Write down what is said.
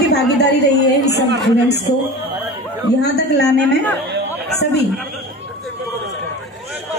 भागीदारी रही है इन सब इवेंट्स को यहाँ तक लाने में सभी।